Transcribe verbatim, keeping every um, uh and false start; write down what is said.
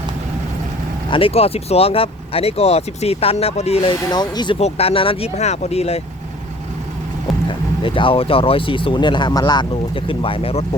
อันนี้ก็ สิบสอง ครับ อันนี้ก็ สิบสี่ ตันนะพอดีเลยพี่น้อง ยี่สิบหก ตันนะนั้น ยี่สิบห้า พอดีเลย เดี๋ยวจะเอาเจ้า ร้อยสี่สิบ เนี่ยแหละฮะมาลากดูจะขึ้นไหวไหมรถ